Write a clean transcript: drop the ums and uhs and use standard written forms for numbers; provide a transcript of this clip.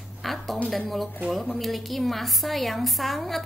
Atom dan molekul memiliki massa yang sangat